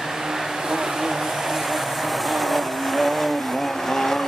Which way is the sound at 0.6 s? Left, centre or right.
Centre.